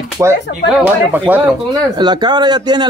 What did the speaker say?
4 para 4. La cabra ya tiene.